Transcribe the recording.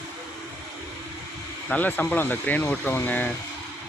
நல்ல சம்பளம் அந்த க்ரேன் ஓட்டுறவங்க.